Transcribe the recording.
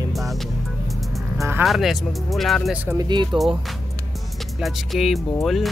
Yung bago. Harness, mag full harness kami dito. Clutch cable.